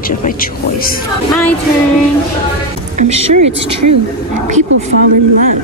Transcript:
By choice. My turn. I'm sure it's true. People fall in love.